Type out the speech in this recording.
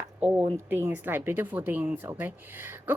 Own things, like beautiful things, okay? ก็